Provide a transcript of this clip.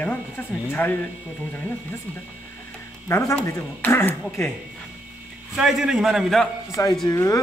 괜찮습니다. 잘 그 동영상은요 괜찮습니다. 나눠서 하면 되죠 뭐. 오케이. 사이즈는 이만합니다. 사이즈.